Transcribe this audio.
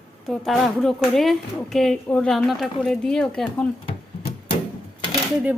তো তাড়াহুড়ো করে ওকে ওর রান্নাটা করে দিয়ে ওকে এখন খেতে দেব।